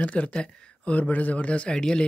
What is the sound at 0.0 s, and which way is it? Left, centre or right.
Speech, centre.